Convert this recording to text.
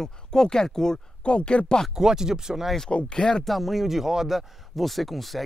Qualquer cor, qualquer pacote de opcionais, qualquer tamanho de roda, você consegue.